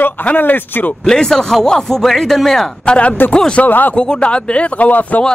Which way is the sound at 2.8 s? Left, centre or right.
Left.